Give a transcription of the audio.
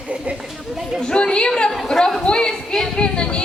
Журі рахує, скільки на ній.